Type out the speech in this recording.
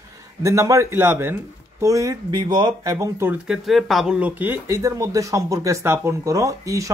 দেন number 11, তড়িৎ বিভব এবং তড়িৎ ক্ষেত্রে প্রাবল্য কি, এদের মধ্যে সম্পর্ক স্থাপন করো। ই।